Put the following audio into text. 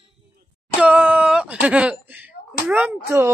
Pronto.